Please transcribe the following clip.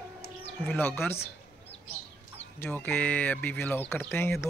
Vloggers जो कि अभी व्लॉग करते हैं ये दो।